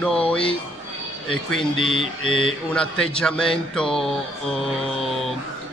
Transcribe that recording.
Noi e quindi un atteggiamento.